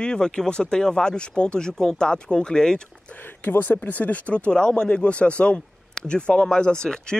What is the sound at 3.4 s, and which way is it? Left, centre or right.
Speech, left.